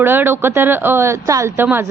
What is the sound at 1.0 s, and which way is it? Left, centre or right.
Speech, right.